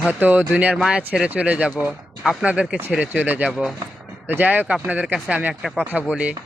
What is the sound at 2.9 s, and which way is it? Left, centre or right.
Speech, right.